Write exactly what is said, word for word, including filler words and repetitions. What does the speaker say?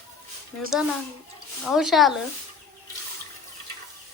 ನಿಧಾನ. ಅವು ಶಾಲು.